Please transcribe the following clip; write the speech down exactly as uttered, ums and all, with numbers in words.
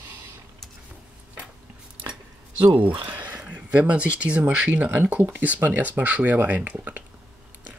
So, wenn man sich diese Maschine anguckt, ist man erstmal schwer beeindruckt.